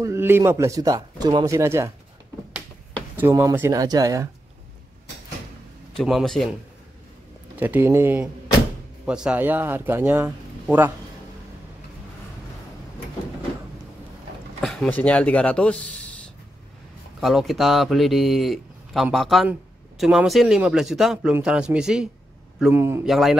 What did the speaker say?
15 juta, cuma mesin aja. Cuma mesin aja ya. Cuma mesin. Jadi ini buat saya harganya murah. Mesinnya L300. Kalau kita beli di Kampakan cuma mesin 15 juta, belum transmisi, belum yang lain.